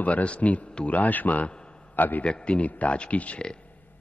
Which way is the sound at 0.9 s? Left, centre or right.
Left.